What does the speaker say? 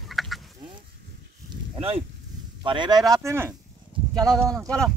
है ना, परे रहे रात में। चलो दोनों, चलो।